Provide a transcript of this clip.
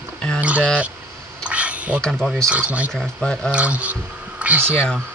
And, well, kind of obviously it's Minecraft, but, yeah.